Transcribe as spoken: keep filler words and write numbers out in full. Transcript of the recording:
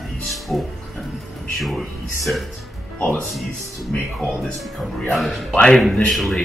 He spoke, and I'm sure he set policies to make all this become reality. I initially